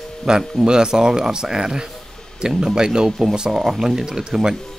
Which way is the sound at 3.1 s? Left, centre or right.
Centre.